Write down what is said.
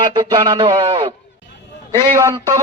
জানানো হোক। এই।